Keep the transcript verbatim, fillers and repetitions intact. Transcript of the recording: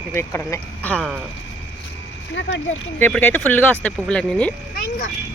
ఇవి ఇక్కడ ఉన్నాయి. ఆ. నాకు ఒకటి దొరికింది. రేపటికైతే ఫుల్గా వస్తాయి పువ్వులన్నీ. ఇంకో.